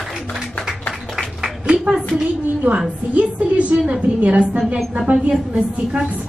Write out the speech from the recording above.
И последний нюанс. Если же, например, оставлять на поверхности как